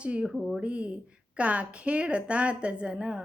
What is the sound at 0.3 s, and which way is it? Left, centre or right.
Speech, centre.